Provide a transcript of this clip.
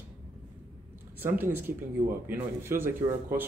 Something is keeping you up. You know, it feels like you're at a crossroads.